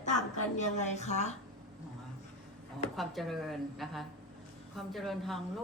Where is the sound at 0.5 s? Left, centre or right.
Centre.